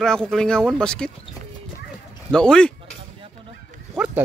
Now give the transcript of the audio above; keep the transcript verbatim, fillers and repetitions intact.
Ako kalingawan basket. La uy. Kwarta.